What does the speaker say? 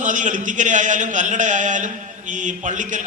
നദികൾ, ഇത്തിക്കര ആയാലും കല്ലട ആയാലും ഈ പള്ളിക്കൽ.